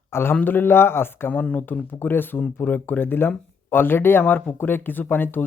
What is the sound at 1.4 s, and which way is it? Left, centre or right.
Speech, left.